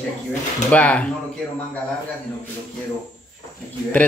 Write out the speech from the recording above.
Aquí ven. Va. No lo quiero manga larga, sino que lo quiero aquí, ven.